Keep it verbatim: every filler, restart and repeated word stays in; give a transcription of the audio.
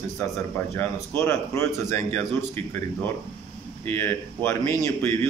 Азербайджана. Скоро откроется Зангезурский коридор. И у Армении появился